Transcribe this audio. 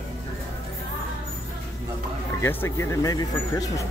I guess they get it maybe for Christmas.